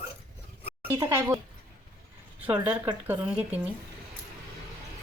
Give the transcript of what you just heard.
इथं काय बोल, शोल्डर कट करून घेते मी.